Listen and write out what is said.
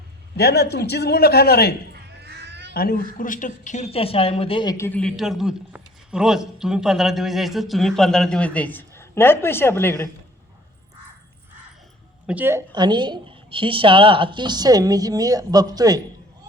द्या ना, तुमचीच मुलं खाणार आहेत. आणि उत्कृष्ट खीर त्या शाळेमध्ये 1-1 लिटर दूध रोज. तुम्ही 15 दिवस द्यायचं, तुम्ही 15 दिवस द्यायचं. नाहीत पैसे आपल्या इकडे. म्हणजे आणि ही शाळा अतिशय म्हणजे मी बघतोय.